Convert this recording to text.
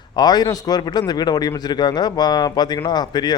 1000 square ஃபீட்டில் இந்த வீடை வடிவமைச்சிருக்காங்க. பார்த்தீங்கன்னா பெரிய